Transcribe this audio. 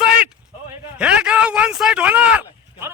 Side, हे गाव one side होणार.